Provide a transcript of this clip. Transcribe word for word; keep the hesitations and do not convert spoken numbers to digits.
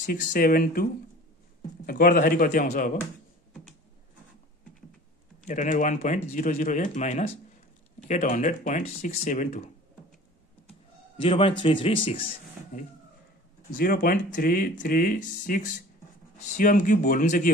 six seven two गर्दाखेरि कति आउँछ अब eight hundred one point zero zero eight minus eight hundred point six seven two zero point three three six है zero point three three six cm cube volume चाहिँ के?